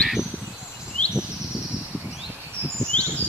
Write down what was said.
(no speech)